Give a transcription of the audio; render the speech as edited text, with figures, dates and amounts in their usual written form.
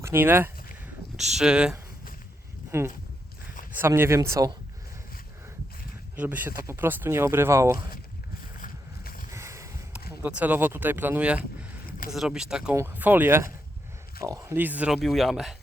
Włókninę, czy sam nie wiem co, żeby się to po prostu nie obrywało. Docelowo tutaj planuję zrobić taką folię. O, lis zrobił jamę.